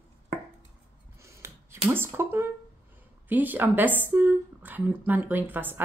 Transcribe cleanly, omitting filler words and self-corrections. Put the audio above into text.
Ich muss gucken, wie ich am besten, oder nimmt man irgendwas